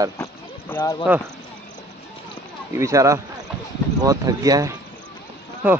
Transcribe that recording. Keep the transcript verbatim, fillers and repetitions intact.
यार। ये बेचारा बहुत थक गया है।